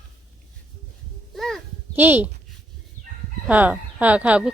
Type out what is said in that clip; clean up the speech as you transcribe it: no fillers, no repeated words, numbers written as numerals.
কি? হ্যাঁ হ্যাঁ, খাও।